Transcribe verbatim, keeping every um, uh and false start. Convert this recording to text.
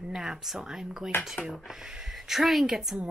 Nap, so I'm going to try and get some